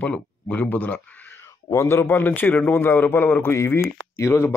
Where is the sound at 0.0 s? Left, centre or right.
Left.